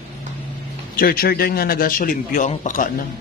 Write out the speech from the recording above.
Churcher din nga nagasulimpyo ang paka na.